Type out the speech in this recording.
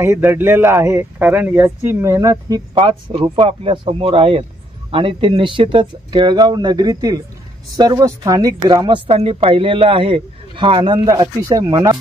काही दडलेलं आहे, कारण याची मेहनत ही 5 रूपं आपल्या समोर आहेत आणि ते निश्चितच केळगाव नगरीतील सर्व स्थानिक ग्रामस्थांनी पाहिलेलं आहे. हा आनंद अतिशय मना.